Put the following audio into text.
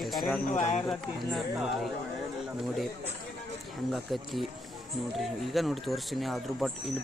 ದಸರಾಗ ನಾವು ರಾಮದುರ್ಗ ಬಂದೆ ನೋಡ್ರಿ. ನೋಡಿ ಹೆಂಗಾಕೈತಿ ನೋಡ್ರಿ. ಈಗ ನೋಡಿ ತೋರಿಸ್ತೀನಿ ಆದರೂ ಬಟ್ ಇಲ್ಲಿ.